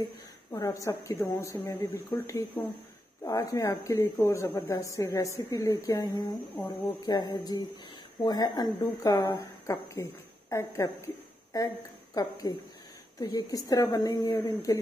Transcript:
और आप सबकी दुआओं से मैं भी बिल्कुल ठीक हूँ। तो आज मैं आपके लिए एक और ज़बरदस्त से रेसिपी लेके आई हूँ और वो क्या है जी, वो है अंडों का cupcake, egg cupcake. तो ये किस तरह बनेंगे और इनके लिए।